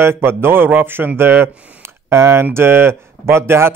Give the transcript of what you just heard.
But no eruption there. And but they had